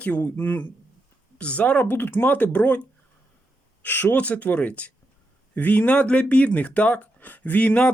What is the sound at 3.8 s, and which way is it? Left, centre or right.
Speech, left.